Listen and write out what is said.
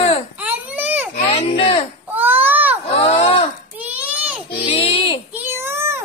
N. N. O. O. P. P. Q.